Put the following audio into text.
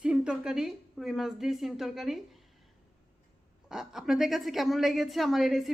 সিম তরকারি, রুই মাছ দিয়ে সিম তরকারি। আপনাদের কাছে কেমন লেগেছে আমার এই রেসিপি?